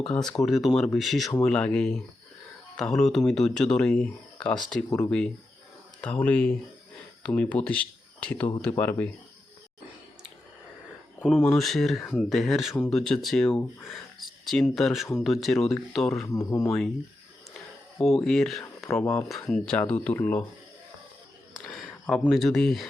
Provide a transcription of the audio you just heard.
কাজ করতে তোমার বেশি সময় লাগে, তাহলেও তুমি ধৈর্য ধরে কাজটি করবে, তাহলে তুমি প্রতিষ্ঠিত হতে পারবে। কোনো মানুষের দেহের সৌন্দর্যের চেয়েও চিন্তার সৌন্দর্যের অধিকতর মোহময় ও এর প্রভাব জাদুতুল্য। আপনি যদি